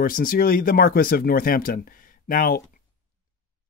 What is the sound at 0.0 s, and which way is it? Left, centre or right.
Speech, left.